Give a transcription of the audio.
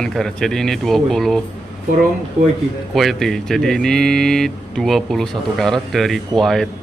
Karat. Jadi ini 20 From Kuwaiti. Kuwaiti. Jadi ini 21 karat dari Kuwait.